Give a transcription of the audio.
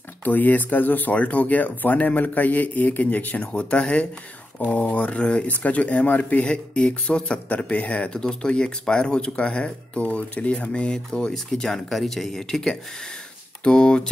तो ये इसका जो सॉल्ट हो गया, 1 ml का ये एक इंजेक्शन होता है और इसका जो MRP है 170 पे है। तो दोस्तों ये एक्सपायर हो चुका है, तो चलिए हमें तो इसकी जानकारी चाहिए, ठीक है। तो।